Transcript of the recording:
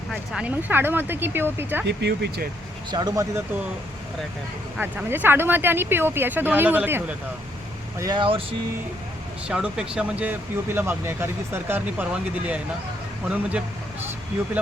अच्छा, आणि मग शाडू माती की पीओपीच्या? ही पीओपीची आहेत. शाडू मातीचा तो रॅक आहे पूर्ण. अच्छा, म्हणजे शाडू माती आणि पीओपी अशा दोन्ही ही अलग अलग मूर्ती आहेत. ठेवल्यात, हा. म्हणजे यावर्षी शाडूपेक्षा म्हणजे पीओपीला मागणी आहे, कारण की सरकारने परवानगी दिली आहे ना, म्हणून म्हणजे पीओपीला.